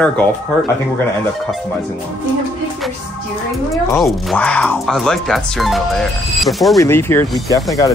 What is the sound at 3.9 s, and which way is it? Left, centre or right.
Speech, centre.